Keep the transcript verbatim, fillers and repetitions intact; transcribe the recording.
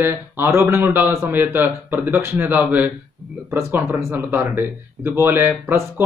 ആരോപണങ്ങൾ ഉണ്ടാകുന്ന സമയത്ത് പ്രതിപക്ഷ നേതാവ് പ്രസ് കോൺഫറൻസ് നടത്താറുണ്ട്. ഇതുപോലെ പ്രസ്.